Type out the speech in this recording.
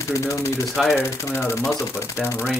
3 millimeters higher coming out of the muzzle, but downrange.